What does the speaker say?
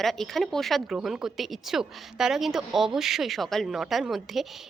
এখানে প্রসাদ গ্রহণ করতে ইচ্ছুক তারা কিন্তু অবশ্যই সকাল 9টার মধ্যে।